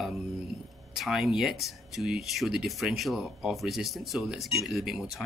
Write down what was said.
time yet to show the differential of resistance. So let's give it a little bit more time.